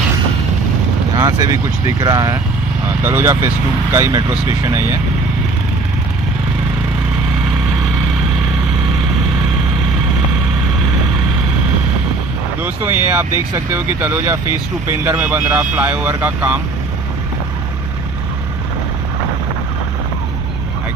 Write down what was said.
यहाँ से भी कुछ दिख रहा है। तलोजा फेज 2 का ही मेट्रो स्टेशन है ये। दोस्तों ये आप देख सकते हो कि तलोजा फेज 2 पेंधर में बन रहा फ्लाईओवर का काम।